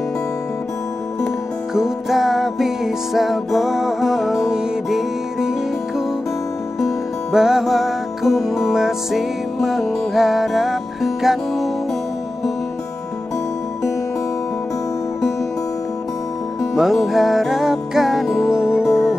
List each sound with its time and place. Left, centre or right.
1.7 s music: centre
7.3 s music: centre
16.7 s music: centre
18.5 s music: centre